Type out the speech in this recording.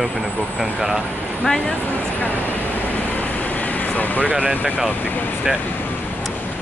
ヨークの極寒から。マイナスの力。そう、これからレンタカーを pick して。